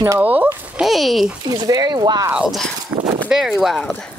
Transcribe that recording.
No. Hey, he's very wild. Very wild.